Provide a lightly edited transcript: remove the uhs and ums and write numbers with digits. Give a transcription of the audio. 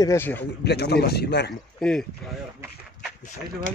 يا شيخ. بلاد تاع الله يرحمه. إيه.